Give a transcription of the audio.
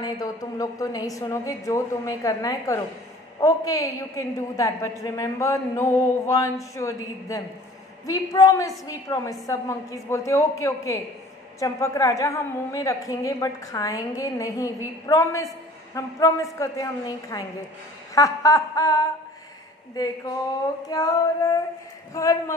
दो, तुम लोग तो नहीं सुनोगे, जो तुम्हें करना है करो। Okay, you can do that, but remember no one should eat them. We promise, we promise. सब मंकीज बोलते ओके ओके चंपक राजा, हम मुंह में रखेंगे बट खाएंगे नहीं। We promise, हम प्रॉमिस करते हम नहीं खाएंगे। देखो क्या हो रहा है, हर।